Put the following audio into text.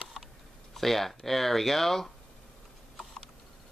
So yeah, there we go.